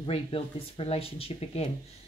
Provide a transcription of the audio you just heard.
Rebuild this relationship again.